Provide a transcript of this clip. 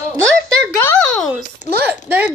Look, there goes. Look, there.